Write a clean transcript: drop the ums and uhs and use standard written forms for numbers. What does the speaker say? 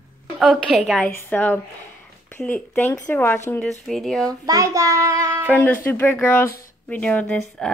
Okay, guys, so please, thanks for watching this video. Bye, guys. From the Supergirls video, this.